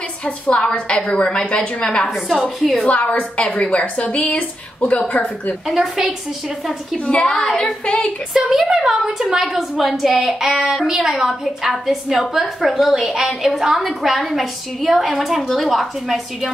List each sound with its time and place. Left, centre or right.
0.2 s a woman's voice: left
2.1 s a woman's voice: centre
2.9 s a woman's voice: left
5.7 s a woman's voice: centre
7.1 s a woman's voice: left
8.5 s a woman's voice: centre